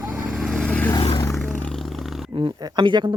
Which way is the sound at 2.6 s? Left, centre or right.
Right.